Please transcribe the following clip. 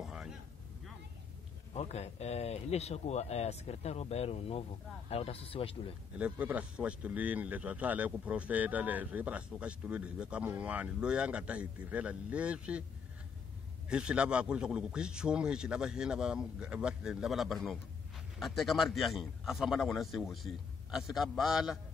Hanya. Okay, hileswaku secretary wa Bairro Novo a lava ku ta susiwa xitulwini. Hi le pra susiwa xitulwini, leswi a swa ha lavi ku profeta leswi, i pra suka xitulwini hi veka mun'wani loyi a nga ta hi tirhela leswi hi swi lavaka, leswaku loko ku xichumu hi xi lava hina lava la Bairro Novo, a teka marito ya hina a famba na wona se hosini, a fika bala.